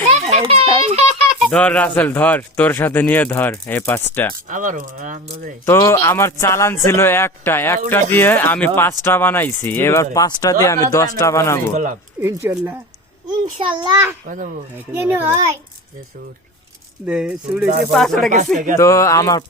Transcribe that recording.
ধর রাসেল ধর, তোর সাথে নিয়ে ধর এই পাঁচটা। তো আমার চালান ছিল একটা, একটা দিয়ে আমি পাঁচটা বানাইছি, এবার পাঁচটা দিয়ে আমি 10টা বানাবো। ইনশাল্লাহ। ইনশাল্লাহ যেন হয়। দে শুনেছি 500 টাকা গেছে। তো আমার।